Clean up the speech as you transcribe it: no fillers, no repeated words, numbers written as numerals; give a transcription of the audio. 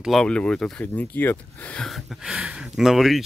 Отлавливают отходники от новорічних.